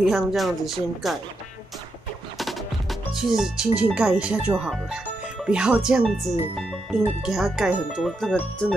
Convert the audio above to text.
一样这样子先盖，其实轻轻盖一下就好了，不要这样子硬给它盖很多，那个真的。